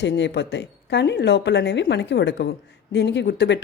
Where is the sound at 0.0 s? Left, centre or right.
Left.